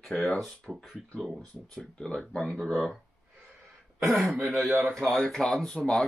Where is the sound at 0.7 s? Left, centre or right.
Centre.